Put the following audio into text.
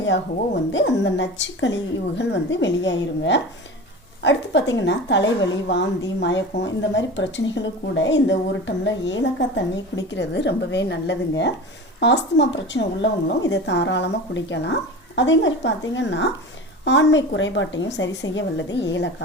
வழியாகவோ வந்து அந்த நச்சு கழிவுகள் வந்து வெளியாயிருங்க. அடுத்து பார்த்திங்கன்னா தலைவலி, வாந்தி, மயக்கம் இந்த மாதிரி பிரச்சனைகளும் கூட இந்த ஒரு டம்ளர் ஏலக்காய் தண்ணி குடிக்கிறது ரொம்பவே நல்லதுங்க. ஆஸ்துமா பிரச்சனை உள்ளவங்களும் இதை தாராளமாக குடிக்கலாம். அதே மாதிரி பார்த்திங்கன்னா ஆண்மை குறைபாட்டையும் சரி செய்ய வல்லது ஏலக்காய்.